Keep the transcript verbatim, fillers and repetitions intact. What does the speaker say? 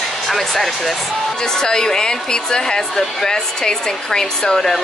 I'm excited for this. Just tell you, and Pizza has the best tasting cream soda.